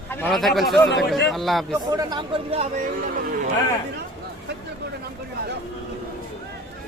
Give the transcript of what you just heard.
ভালো থাকবেন, সুস্থ থাকবেন, আল্লাহ হাফিজ। নাম করে দিলে হবে।